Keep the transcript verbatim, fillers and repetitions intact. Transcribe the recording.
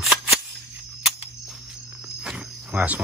Last one.